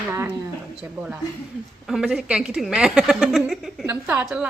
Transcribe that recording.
นะเนี่ยเชฟโบราณ เอาไม่ใช่แกงคิดถึงแม่ น้ำตาจะไหล